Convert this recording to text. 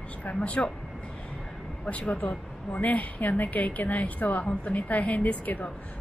控えましょう。お仕事もね、やんなきゃいけない人は本当に大変ですけど、